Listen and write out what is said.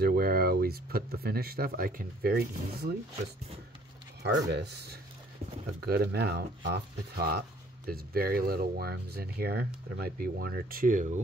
Where I always put the finished stuff, I can very easily just harvest a good amount off the top. There's very little worms in here. There might be one or two.